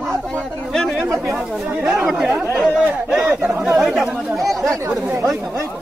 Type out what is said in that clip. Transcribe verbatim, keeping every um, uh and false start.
ಏನು ಏನ್ ಮಾಡ್ತೀಯಾ? ಏನು ಮಾಡ್ತೀಯಾ?